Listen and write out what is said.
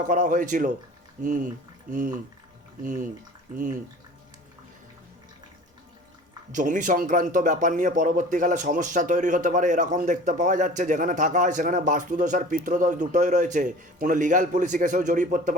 করা হয়েছিল। হুম হুম হুম হুম জমি সংক্রান্ত ব্যাপার নিয়ে পরবর্তীকালে সমস্যা তৈরি হতে পারে, এরকম দেখতে পাওয়া যাচ্ছে। যেখানে থাকা হয় সেখানে বাস্তুদোষ আর পিতৃদোষ দুটোই রয়েছে। কোনো লিগ্যাল পুলিশি কেসেও জড়িয়ে পড়তে।